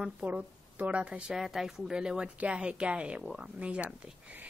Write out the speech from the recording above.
Pro तोड़ा था शायद, आईफोन 11 क्या है वो हम नहीं जानते।